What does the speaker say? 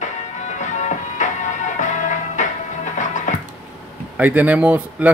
Ahí tenemos la